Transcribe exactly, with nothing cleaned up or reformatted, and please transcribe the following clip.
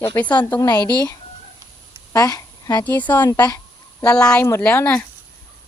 เดี๋ยวไปซ่อนตรงไหนดี ไป หาที่ซ่อนไป ละลายหมดแล้วนะ